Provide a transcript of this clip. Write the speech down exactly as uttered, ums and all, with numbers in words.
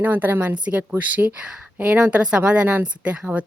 ಏನೋ ಒಂಥರ ಮನಸ್ಸಿಗೆ ಖುಷಿ, ಏನೋ ಒಂಥರ ಸಮಾಧಾನ ಅನಿಸುತ್ತೆ ಅವತ್ತು.